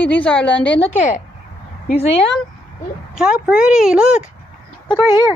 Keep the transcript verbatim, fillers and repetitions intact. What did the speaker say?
These are London. Look at. You see them? How pretty. Look. Look right here.